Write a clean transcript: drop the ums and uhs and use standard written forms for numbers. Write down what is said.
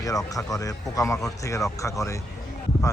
রক্ষা করে, পোকামাকড় থেকে রক্ষা করে।